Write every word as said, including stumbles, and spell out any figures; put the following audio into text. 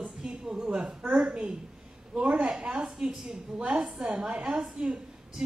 People who have hurt me. Lord, I ask you to bless them. I ask you to